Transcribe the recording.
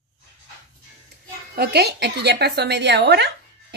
Ok, aquí ya pasó media hora.